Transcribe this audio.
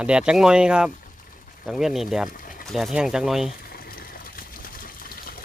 แดดจักหน่อยครับ กลางเว็นนี่แดดแฮงจักหน่อย